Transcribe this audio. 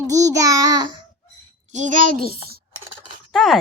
দিদা জিরা দিছি। তাই?